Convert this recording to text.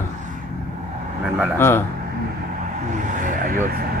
แม่นบ่ล่ะ เออ อายุ